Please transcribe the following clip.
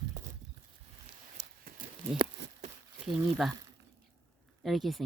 예, 괭이밥 이렇게.